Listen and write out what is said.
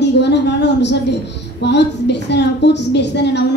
Wanaxnu anaga nusabix, waxaan u tasbiixsanayna, kuu tasbiixsanayna.